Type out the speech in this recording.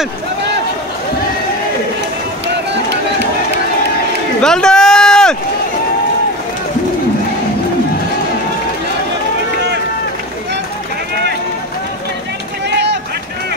Well done.